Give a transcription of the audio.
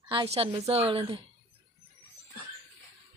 Hai chân nó giơ lên thôi.